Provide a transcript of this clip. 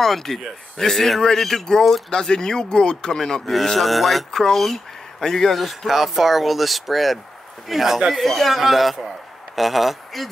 Plant it. Yes. You see it ready to grow. That's a new growth coming up there. You see that white crown, and you can just plant. How far will this spread? Not that far. Not that far. Uh-huh.